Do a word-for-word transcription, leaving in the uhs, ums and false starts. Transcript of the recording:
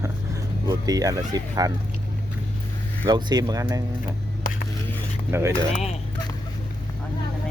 โรตีอันละสิบพัน ลองชิมเหมือนกันนึง เลยเด้อ แม่